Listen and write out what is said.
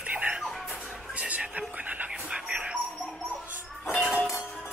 Tina, isa-set up ko na lang yung camera.